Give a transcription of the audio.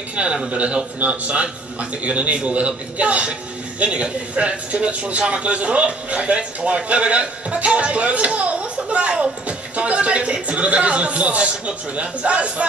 You can have a bit of help from outside. I think you're going to need all the help you can get, actually. In you go. 2 minutes from the time I close the door. Okay, there we go. Okay. Door's closed. The wall. What's on the wall? Time's ticking. You've got to make it into the Yes, you can look through there. That's